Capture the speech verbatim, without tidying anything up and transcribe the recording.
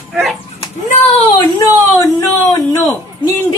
No, no, no, no. Ni.